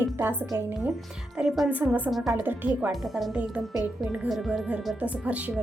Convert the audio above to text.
निघतं, असं काही नाही आहे. तरी पण संग संग काढलं तर ठीक वाटतं, कारण ते एकदम पेट पेट घरभर घरभर तसं फरशीवर.